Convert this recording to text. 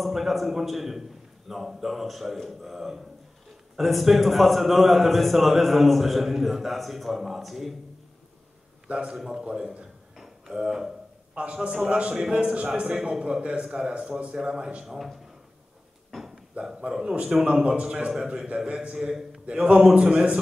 Să plecați în concediu. Nu, domnul Șariu. Respectul față de noi ar trebui să-l aveți, domnul președinte. Când dați informații, dați-le în mod corect. Așa s-au dat și în presă și la primul protest care ați fost, eram aici, nu? Da, mă rog. Nu știu, n-am Mulțumesc pentru intervenție. Eu vă mulțumesc.